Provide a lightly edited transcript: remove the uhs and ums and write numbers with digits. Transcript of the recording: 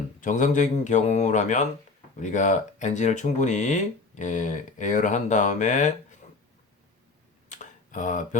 정상적인 경우라면 우리가 엔진을 충분히 에어를 한 다음에.